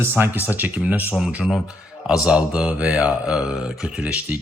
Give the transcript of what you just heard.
Sanki saç ekiminin sonucunun azaldığı veya kötüleştiği.